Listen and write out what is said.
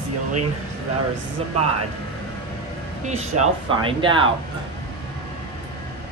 Ceiling, there is a mod. We shall find out.